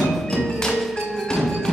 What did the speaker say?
(no speech)